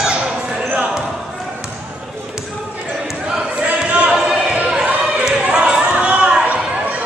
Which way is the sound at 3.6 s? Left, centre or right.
Right.